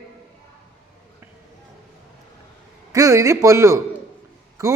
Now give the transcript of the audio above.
కు ఇది పొల్లు. కు.